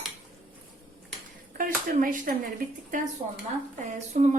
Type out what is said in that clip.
Karıştırma işlemleri bittikten sonra sunuma